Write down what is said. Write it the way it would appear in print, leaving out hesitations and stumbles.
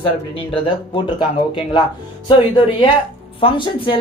அப்படின்றத போட்டிருக்காங்க, ஓகேங்களா? ஸோ இதோடைய ஃபங்க்ஷன்ஸ்.